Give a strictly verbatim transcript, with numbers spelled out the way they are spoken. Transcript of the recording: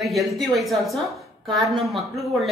Healthy wise also corn ಮಕ್ಳಿಗೂ ಒಳ್ಳೆ.